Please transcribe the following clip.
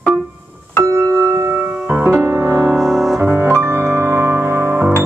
(no speech)